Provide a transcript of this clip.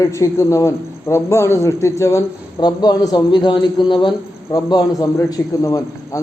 സംരക്ഷിക്കുന്നവൻ. റബ്ബാണ് സൃഷ്ടിച്ചവൻ, റബ്ബാണ് സംവിധാനിക്കുന്നവൻ, റബ്ബാണ് സംരക്ഷിക്കുന്നവൻ.